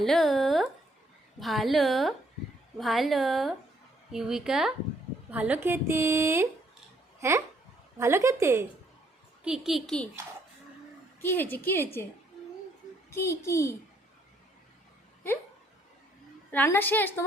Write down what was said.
ভালো ভালো ভালো ইউভিকা, ভালো খেতে। হ্যাঁ, ভালো খেতে। কি কি কি কি হয়েছে? কি হয়েছে? কি কি? হ্যাঁ, রান্না শেষ তোমার?